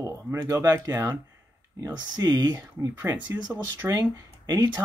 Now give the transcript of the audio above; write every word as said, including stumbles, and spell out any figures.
I'm gonna go back down, and you'll see when you print, see this little string? Anytime